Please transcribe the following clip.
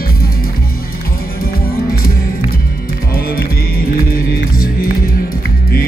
All I ever wanted, all I ever needed is here.